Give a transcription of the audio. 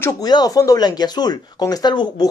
Mucho cuidado, fondo blanquiazul, con estar